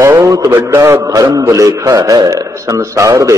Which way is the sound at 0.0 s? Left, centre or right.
Right.